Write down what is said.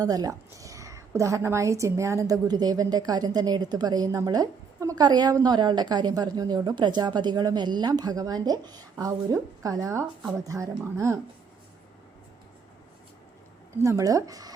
ഉദാഹരണമായി ചിന്മയാനന്ദ ഗുരുദേവന്റെ കാര്യം തന്നെ എടുത്തു പറയും. നമുക്കറിയാവുന്ന ഒരാളുടെ കാര്യം പറഞ്ഞു എന്നേ ഉള്ളൂ. പ്രജാപതികളും എല്ലാം ഭഗവാന്റെ ആ ഒരു കലാ അവതാരമാണ്. നമ്മൾ